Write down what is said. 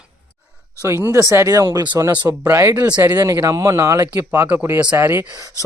So இந்த saree தான் உங்களுக்கு சொன்னேன். So bridal saree தான் இன்றைக்கி நம்ம நாளைக்கு பார்க்கக்கூடிய saree. So.